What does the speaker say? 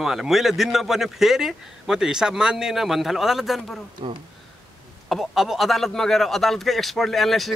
उहाँलाई मैले दिन्न पर्ने, फेरि म त्यो हिसाब मान्दिनँ भन्नु थाल्यो, अदालत जानु पर्यो। अब अदालतमा गएर अदालतकै एक्सपर्टले एनालाइसिस।